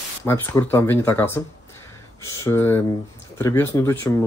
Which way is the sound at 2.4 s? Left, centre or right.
Centre.